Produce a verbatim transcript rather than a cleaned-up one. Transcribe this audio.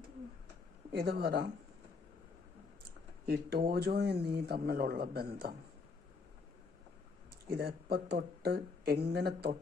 ഇത് പറ, ഈ ടോജോയും നീ തമ്മിലുള്ള ബന്ധം ഇതെപ്പോൾ തൊട്ട് എങ്ങനെ തൊട്ട്?